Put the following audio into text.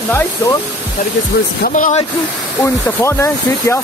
Nice so. Kann ich jetzt mal die Kamera halten. Und da vorne seht ihr,